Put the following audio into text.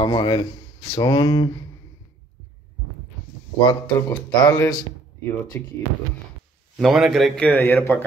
Vamos a ver, son 4 costales y 2 chiquitos. No van a creer que de ayer para acá.